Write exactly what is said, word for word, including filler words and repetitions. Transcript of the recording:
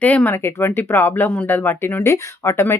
మనకి ఎటువంటి ప్రాబ్లం ఉండదు మట్టి నుండి. ఆటోమేటిక్.